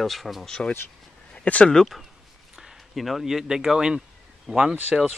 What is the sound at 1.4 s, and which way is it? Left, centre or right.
Speech, left.